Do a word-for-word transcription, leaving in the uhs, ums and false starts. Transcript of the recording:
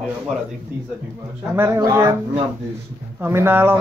A maradék tíz a gyümölcs. Mert ugye, Nem tíz. Ami nálam.